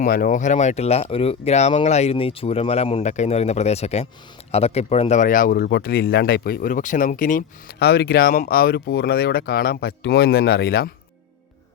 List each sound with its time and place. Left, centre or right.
0.0 s speech: left